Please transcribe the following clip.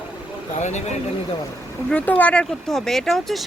তারা নেবেন, এটা নিতে পারেন। দ্রুত অর্ডার করতে হবে। এটা হচ্ছে।